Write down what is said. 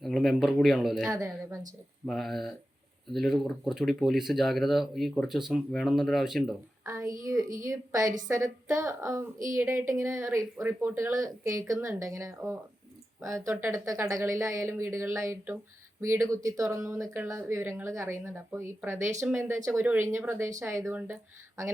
നിങ്ങൾ മെമ്പർ കൂടിയാണല്ലോ അല്ലേ? അതെ, പഞ്ചായത്ത്. ഇതിലൊരു കുറച്ചുകൂടി പോലീസ് ജാഗ്രത ഈ കുറച്ച് ദിവസം വേണമെന്നുള്ളൊരു ആവശ്യമുണ്ടോ? ഈ പരിസരത്ത് ഈയിടെയായിട്ട് ഇങ്ങനെ റിപ്പോർട്ടുകൾ കേൾക്കുന്നുണ്ട്. ഇങ്ങനെ തൊട്ടടുത്ത കടകളിലായാലും വീടുകളിലായിട്ടും വീട് കുത്തി തുറന്നു എന്നൊക്കെയുള്ള വിവരങ്ങൾ അറിയുന്നുണ്ട്. അപ്പോൾ ഈ പ്രദേശം എന്താ വെച്ചാൽ ഒരു ഒഴിഞ്ഞ പ്രദേശം ആയതുകൊണ്ട് അങ്ങനെ.